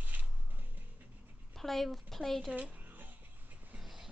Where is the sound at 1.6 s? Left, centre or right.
Centre.